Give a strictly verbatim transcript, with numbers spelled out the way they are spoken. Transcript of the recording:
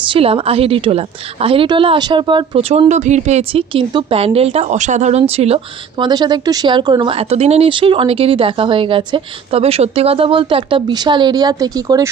এসেছিলাম আহিরিটোলা। আহিরিটোলা আসার পর প্রচণ্ড ভিড় পেয়েছি, কিন্তু প্যান্ডেলটা অসাধারণ ছিল। তোমাদের সাথে একটু শেয়ার করে নেবো। এতদিনে নিশ্চয়ই অনেকেরই দেখা হয়ে গেছে, তবে সত্যি কথা বলতে একটা বিশাল এরিয়াতে কী করে।